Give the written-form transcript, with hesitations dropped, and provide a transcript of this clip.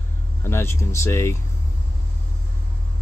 And as you can see,